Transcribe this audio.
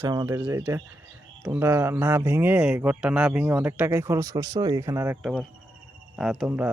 আমাদের যে এটা তোমরা না ভেঙে, ঘরটা না ভেঙে অনেক টাকাই খরচ করছো, এখানে আর একটা বার তোমরা।